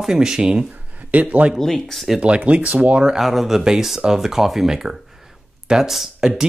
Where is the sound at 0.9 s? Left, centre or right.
Right.